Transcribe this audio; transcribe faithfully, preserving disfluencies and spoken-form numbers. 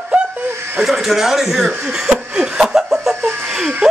I gotta get out of here.